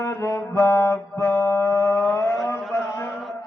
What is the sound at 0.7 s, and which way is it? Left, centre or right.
Music, left.